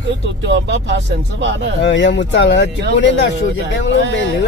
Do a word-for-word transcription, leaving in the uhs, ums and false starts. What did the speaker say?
Cứ tụ chọn ba phá sẵn sắp ba nữa. Ờ, giờ một giờ là chỉ có đến là số chỉ bé luôn bên lửa.